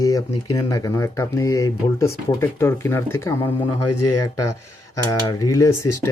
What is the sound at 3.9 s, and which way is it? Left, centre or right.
Speech, left.